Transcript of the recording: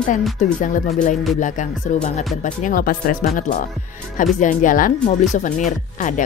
Tuh bisa ngeliat mobil lain di belakang, seru banget dan pastinya ngelepas stres banget loh. Habis jalan-jalan, mau beli souvenir, ada.